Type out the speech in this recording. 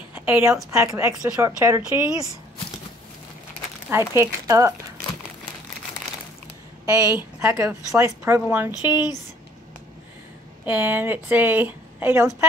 8-ounce pack of extra sharp cheddar cheese. I picked up a pack of sliced provolone cheese, and it's a 8-ounce pack.